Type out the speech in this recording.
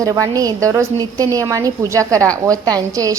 सर्वांनी दररोज नित्यनियमाने पूजा करा व त्यांचे.